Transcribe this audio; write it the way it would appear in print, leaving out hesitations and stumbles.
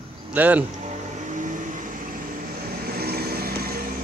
เดิน